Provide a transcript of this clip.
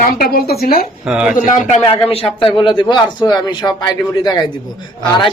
নামটা বলতেছি না, কিন্তু নামটা আমি আগামী সপ্তাহে বলে দিব। আর আমি সব আইডি মুডি দেখাই দিব। আর।